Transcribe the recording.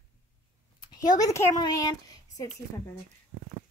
He'll be the cameraman since he's my brother.